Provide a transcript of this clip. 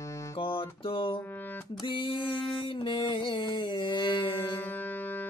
কত দিনে।